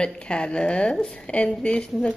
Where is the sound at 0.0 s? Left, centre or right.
Left.